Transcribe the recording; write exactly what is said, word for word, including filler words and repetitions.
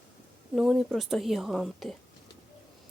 Ну, вони просто гіганти.